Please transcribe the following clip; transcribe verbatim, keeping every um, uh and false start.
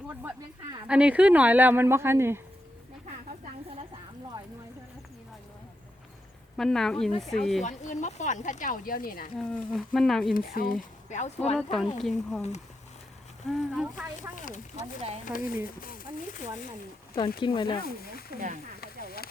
งดบดแม่ค่ะ อันนี้คือหน่อยแล้วมันบ่คะนี่ แม่ค่ะเขาสั่งเธอละสามร้อยหน่วยเธอละสี่ร้อยหน่วย มันนาวอินทรีย์ เอาสวนอื่นมาป่อนเข้าเจ้าเดียวนี่นะ เออมันนาวอินทรีย์ ไปเอาสวน โอ้เราตอนกิ่งพร้อมอ่า ทั้งไทยทั้ง ของผู้ใด พักอีหลี มันมีสวนมัน ตอนกิ่งไว้แล้ว ค่ะเขาเจ้าว่า